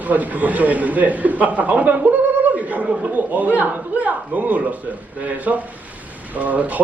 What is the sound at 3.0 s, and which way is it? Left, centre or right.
A man's voice, right.